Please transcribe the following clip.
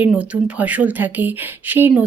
নতুন ফসল থাকে, সেই।